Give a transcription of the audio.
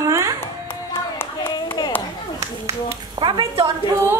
มา ป้าไปจอนภู